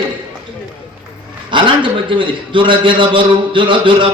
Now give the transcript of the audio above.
అలాంటి పద్యం ఇది. దుర దిరబరు దుర దుర.